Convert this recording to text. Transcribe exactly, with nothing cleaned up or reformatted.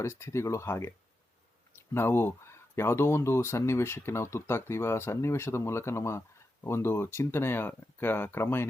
ಪರಿಸ್ಥಿತಿಗಳು ಹಾಗೆ. ನಾವು ಯಾವುದೋ ಒಂದು ಸನ್ನಿವೇಶಕ್ಕೆ ನಾವು ತುತ್ತಾಗ್ತೀವಿ. ಆ ಸನ್ನಿವೇಶದ ಮೂಲಕ ನಮ್ಮ ಒಂದು ಚಿಂತನೆಯ ಕ್ರಮ.